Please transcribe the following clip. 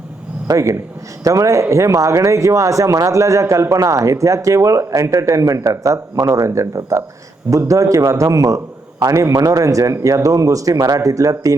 होय की नाही? त्यामुळे हे मागणे किंवा अशा मनातल्या ज्या कल्पना आहेत ह्या केवळ एंटरटेनमेंट ठरतात, मनोरंजन ठरतात. बुद्ध किंवा धम्म आणि मनोरंजन या दोन गोष्टी मराठीतल्या तीन.